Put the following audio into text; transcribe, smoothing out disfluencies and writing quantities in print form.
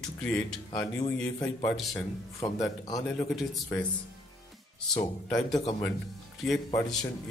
To create a new EFI partition from that unallocated space. So type the command create partition.